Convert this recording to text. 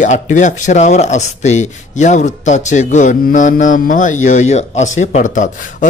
आठव्या अक्षरावर असते. या वृत्ताचे गण न न म य य असे पडतात.